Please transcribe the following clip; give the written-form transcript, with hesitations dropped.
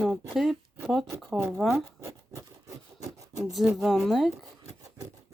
Podkowa, dzwonek.